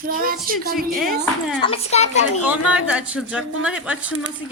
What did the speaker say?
Küçücük Eslem. Ama çıkartamıyorum. Evet, onlar da açılacak. Bunlar hep açılması.